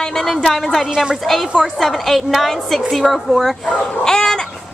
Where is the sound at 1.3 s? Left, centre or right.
Centre.